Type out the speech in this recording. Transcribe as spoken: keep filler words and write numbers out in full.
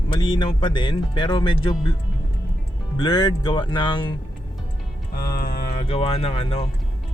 Malinaw pa din, pero medyo bl- blurred gawa ng ah, gawa ng ano.